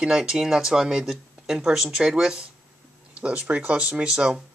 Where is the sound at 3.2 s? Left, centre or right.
Right.